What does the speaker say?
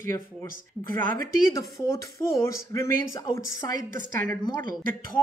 Force. Gravity, the fourth force, remains outside the standard model. The top